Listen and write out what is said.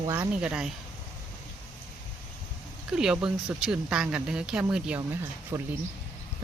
วานนี่ก็ได้ คือเหลียวเบิ่งสดชื่นต่างกันเด้อ แค่มื้อเดียวไหมค่ะ ฝนริน